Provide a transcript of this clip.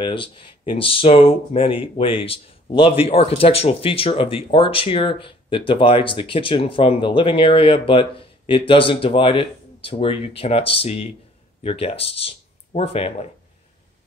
Is in so many ways. Love the architectural feature of the arch here that divides the kitchen from the living area, but it doesn't divide it to where you cannot see your guests or family.